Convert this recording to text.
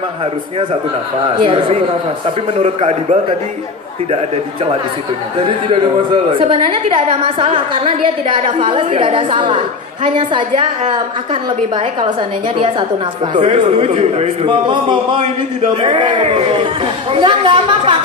Harusnya satu nafas. Iya. Tapi menurut Kak Adibal tadi tidak ada dicela di situnya. Jadi tidak ada masalah. Sebenarnya tidak ada masalah karena dia tidak ada fals, tidak ada salah. Hanya saja akan lebih baik kalau seandainya dia satu nafas. Saya setuju. Mama, mama ini tidak apa-apa. Enggak apa-apa.